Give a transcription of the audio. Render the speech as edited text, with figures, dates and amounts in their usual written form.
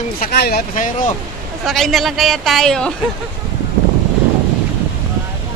Sakay, pasahero. Sakay na lang kaya tayo.